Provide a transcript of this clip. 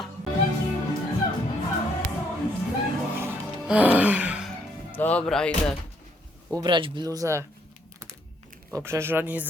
Dobra, idę ubrać bluzę. Bo przecież oni